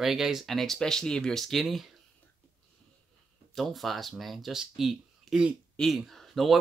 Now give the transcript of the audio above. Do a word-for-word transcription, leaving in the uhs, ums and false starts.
Right, guys? And especially if you're skinny, don't fast, man. Just eat, eat, eat. Don't worry.